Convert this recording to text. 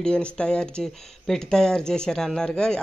Ingredients పెట్టి తయారు చేశారు అన్నారుగా.